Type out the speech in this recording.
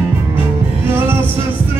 Y a las estrellas.